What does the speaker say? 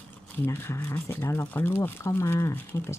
นี่นะคะ เสร็จแล้วเราก็รวบเข้ามาให้กระ